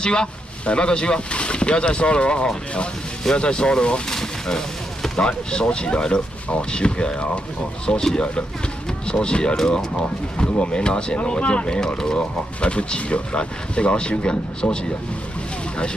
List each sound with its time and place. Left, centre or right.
0.0 s speech: left
4.1 s speech: centre